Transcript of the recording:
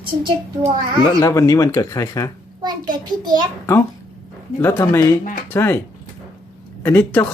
ฉันจะตัว แล้ววันนี้วันเกิดใครคะ วันเกิดพี่เด็ก เอ้า แล้วทำไมใช่ อันนี้เจ้า